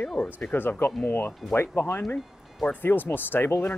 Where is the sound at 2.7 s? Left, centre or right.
Left.